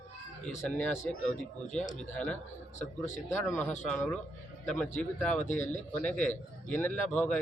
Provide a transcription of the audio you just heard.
ಈ ಸನ್ಯಾಸಿಯ ಕೌದಿ ಪೂಜೆಯ ವಿಧಾನ. ಸದ್ಗುರು ಸಿದ್ಧಾರೂಢ ಮಹಾಸ್ವಾಮಿಗಳು ತಮ್ಮ ಜೀವಿತಾವಧಿಯಲ್ಲಿ ಕೊನೆಗೆ ಏನೆಲ್ಲ ಭೋಗ.